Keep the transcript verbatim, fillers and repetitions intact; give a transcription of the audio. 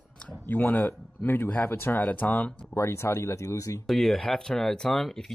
You wanna maybe do half a turn at a time, righty tighty, lefty loosey. So yeah, half turn at a time. If you